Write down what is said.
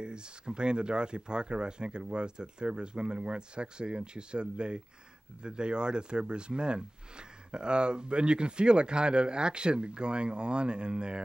Complained to Dorothy Parker, I think it was, that Thurber's women weren't sexy, and she said that they are to Thurber's men. And you can feel a kind of action going on in there.